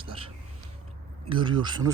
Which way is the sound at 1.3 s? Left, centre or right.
Centre.